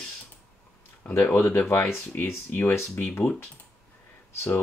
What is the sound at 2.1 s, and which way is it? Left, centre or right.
Speech, left.